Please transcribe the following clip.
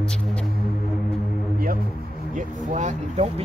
Yep. Get flat and don't be